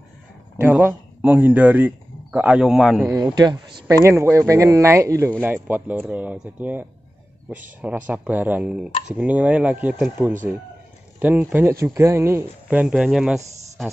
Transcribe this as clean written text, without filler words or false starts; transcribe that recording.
Udah apa? Menghindari keayoman. Udah pengen, pokoknya pengen naik lho, naik pot loro. Jadinya wis rasa sabaran. Segini wae lagi dan bonsai. Dan banyak juga ini bahan-bahannya Mas.